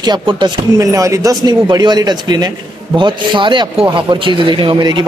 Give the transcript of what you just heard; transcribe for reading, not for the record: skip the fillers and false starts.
की आपको touch screen मिलने वाली, 10 नहीं वो बड़ी वाली टच स्क्रीन है। बहुत सारे आपको वहाँ पर चीज़ें देखने को मिलेगी।